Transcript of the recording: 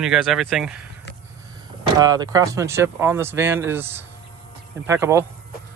You guys everything. The craftsmanship on this van is impeccable.